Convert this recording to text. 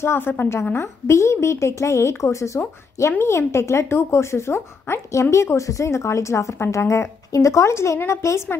Offer பண்ணுறாங்கன்னா BE பிடெக்கில் 8 கோர்சஸும், ME எம்டெக்கில் 2 கோர்சஸும் and MBA கோர்சஸும் இந்த காலேஜில் ஆஃபர் பண்ணுறாங்க. இந்த காலேஜில் என்னென்ன பிளேஸ்மெண்ட்